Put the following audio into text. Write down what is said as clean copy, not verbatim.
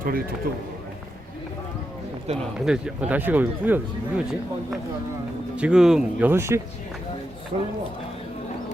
저리 저쪽 올 때는. 근데 약간 날씨가 왜 뿌여지? 지금 6시?